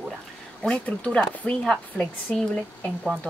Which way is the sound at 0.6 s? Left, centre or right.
Centre.